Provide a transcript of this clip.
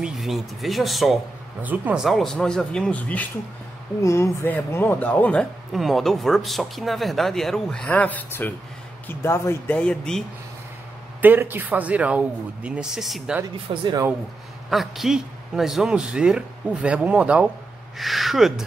2020. Veja só, nas últimas aulas nós havíamos visto um verbo modal, né? Um modal verb, só que na verdade era o have to, que dava a ideia de ter que fazer algo, de necessidade de fazer algo. Aqui nós vamos ver o verbo modal should.